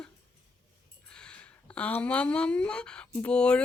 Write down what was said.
আমা মাম্মা বড়।